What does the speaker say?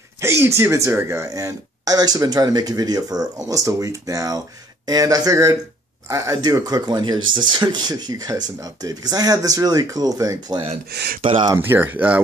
Hey YouTube, it's Erigo, and I've actually been trying to make a video for almost a week now, and I figured I'd do a quick one here just to sort of give you guys an update, because I had this really cool thing planned. But here,